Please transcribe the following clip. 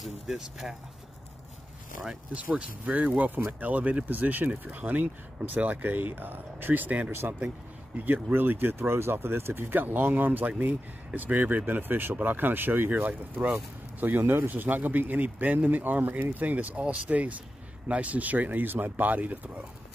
In this path. All right, this works very well from an elevated position. If you're hunting from, say, like a tree stand or something, you get really good throws off of this. If you've got long arms like me, it's very, very beneficial. But I'll kind of show you here like the throw. So you'll notice there's not going to be any bend in the arm or anything. This all stays nice and straight, and I use my body to throw.